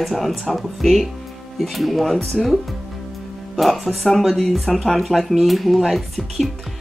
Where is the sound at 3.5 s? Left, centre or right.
Centre.